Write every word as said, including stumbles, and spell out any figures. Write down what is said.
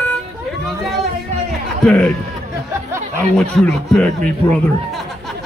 Beg. I want you to beg me, brother.